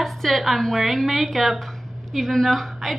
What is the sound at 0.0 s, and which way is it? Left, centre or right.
A woman's voice, centre.